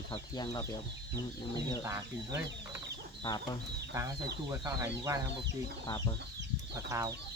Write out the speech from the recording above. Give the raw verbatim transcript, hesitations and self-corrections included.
ข้าวเที่ยงเราเปียวอืมยังไม่เยอะ ปลากินเฮ้ย ปลาเปิ้ล ปลาใส่ตู้ไว้ข้าวหายหมู่บ้านครับบอกจริง ปลาเปิ้ล ปลาขาว